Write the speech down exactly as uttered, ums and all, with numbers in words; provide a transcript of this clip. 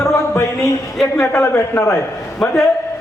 सर्व बहिणी एकमेकाला भेटणार आहेत. म्हणजे.